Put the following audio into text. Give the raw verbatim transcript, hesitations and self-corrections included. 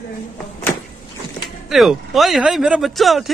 हाय हाय मेरा बच्चा।